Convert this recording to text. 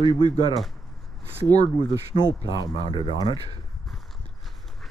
We've got a Ford with a snowplow mounted on it.